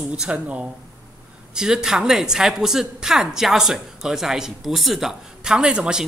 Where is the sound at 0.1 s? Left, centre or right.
Centre.